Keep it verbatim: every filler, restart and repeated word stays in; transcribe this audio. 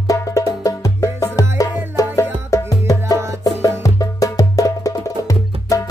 Israela ya Kirachi.